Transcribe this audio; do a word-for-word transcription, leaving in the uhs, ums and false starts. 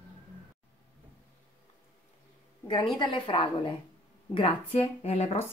Granita alle fragole. Grazie e alla prossima!